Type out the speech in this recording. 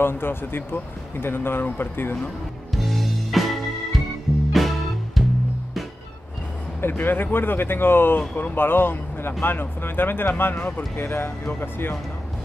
Contra ese tipo intentando ganar un partido, ¿no? El primer recuerdo que tengo con un balón en las manos, fundamentalmente en las manos, ¿no? Porque era mi vocación, ¿no?